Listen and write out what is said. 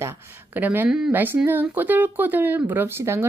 그러면 맛있는 꼬들꼬들 물없이 담근.